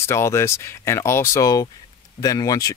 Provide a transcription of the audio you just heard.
Install this, and also then once